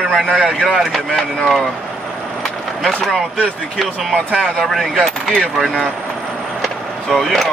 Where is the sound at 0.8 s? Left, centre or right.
Centre.